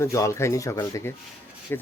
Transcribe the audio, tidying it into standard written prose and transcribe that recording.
জল খাইনি সকাল থেকে।